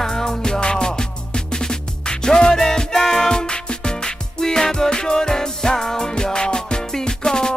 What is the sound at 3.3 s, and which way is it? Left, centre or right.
Music, left.